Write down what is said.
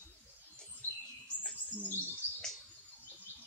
(no speech)